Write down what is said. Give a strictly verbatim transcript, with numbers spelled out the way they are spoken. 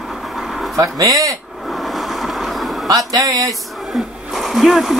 Fuck me! Up there he is! Dude,